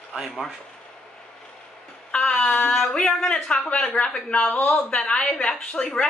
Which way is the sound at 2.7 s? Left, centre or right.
Centre.